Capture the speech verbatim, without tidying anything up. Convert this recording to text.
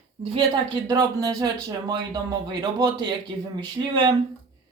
Dwie takie drobne rzeczy mojej domowej roboty, jakie wymyśliłem.